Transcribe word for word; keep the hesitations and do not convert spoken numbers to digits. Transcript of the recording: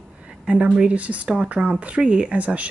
And I'm ready to start round three as I